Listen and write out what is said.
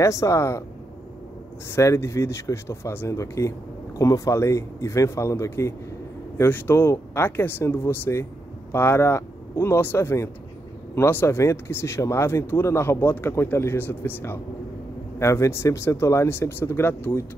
Essa série de vídeos que eu estou fazendo aqui, como eu falei e venho falando aqui, eu estou aquecendo você para o nosso evento. O nosso evento que se chama Aventura na Robótica com Inteligência Artificial. É um evento 100% online e 100% gratuito.